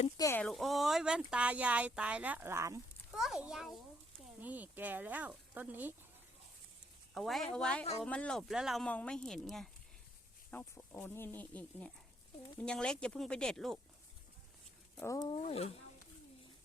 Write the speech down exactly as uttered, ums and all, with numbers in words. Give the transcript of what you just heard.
นแก่ลูกโอ้ยแว่นตายายตายแล้วหลาน เฮ้ยยาย นี่แก่แล้วต้นนี้ เอาไว้เอาไว้ โอ้มันหลบแล้วเรามองไม่เห็นไงต้องโอ้นี่นี่อีกเนี่ย มันยังเล็กอย่าเพิ่งไปเด็ดลูก โอ้ย